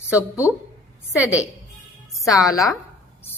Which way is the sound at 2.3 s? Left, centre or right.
Centre.